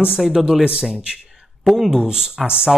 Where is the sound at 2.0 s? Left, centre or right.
Centre.